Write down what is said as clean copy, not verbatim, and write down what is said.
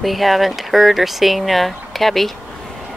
We haven't heard or seen Tabby.